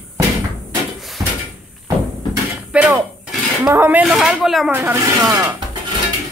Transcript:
Pero más o menos algo le vamos a dejar.